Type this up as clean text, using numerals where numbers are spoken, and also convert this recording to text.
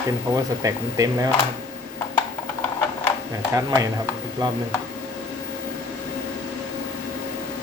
เป็น power stack มันเต็มแล้วนะครับ ชาร์จใหม่นะครับอีกรอบหนึ่ง